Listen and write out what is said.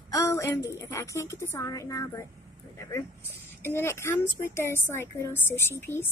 OMG. Okay, I can't get this on right now, but whatever. And then it comes with this like little sushi piece.